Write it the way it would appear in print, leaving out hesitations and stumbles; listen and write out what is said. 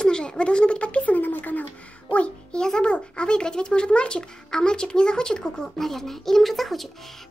Же, вы должны быть подписаны на мой канал. Ой, я забыл, а выиграть ведь может мальчик, а мальчик не захочет куклу, наверное, или может захочет.